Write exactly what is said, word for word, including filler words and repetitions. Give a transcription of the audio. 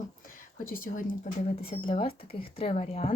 Хочу сьогодні подивитися для вас таких три варіанти.